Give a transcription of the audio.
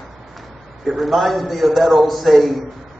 It reminds me of that old saying,